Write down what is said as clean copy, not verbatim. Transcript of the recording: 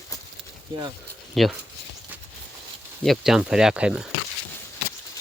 જો એક જામફળ આખામાં.